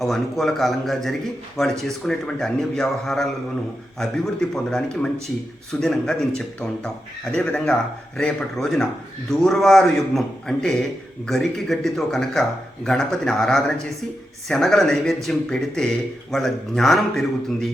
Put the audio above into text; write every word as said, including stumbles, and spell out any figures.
అవి అనుకూల కాలంగా జరిగి వాళ్ళు చేసుకునేటువంటి అన్ని వ్యవహారాలలోనూ అభివృద్ధి పొందడానికి మంచి సుదినంగా దీన్ని చెప్తూ ఉంటాం. అదేవిధంగా రేపటి రోజున దూర్వారు యుగ్మం అంటే గరికి గడ్డితో కనుక గణపతిని ఆరాధన చేసి శనగల నైవేద్యం పెడితే వాళ్ళ జ్ఞానం పెరుగుతుంది.